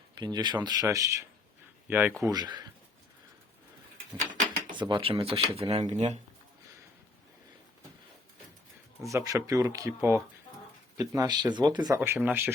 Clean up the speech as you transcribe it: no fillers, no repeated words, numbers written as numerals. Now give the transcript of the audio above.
56 jaj kurzych. Zobaczymy, co się wylęgnie. Za przepiórki po 15 zł, za 18.